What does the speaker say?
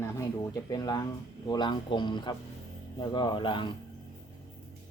นำให้ดูจะเป็นรางตัวรางกลมครับ แล้วก็ราง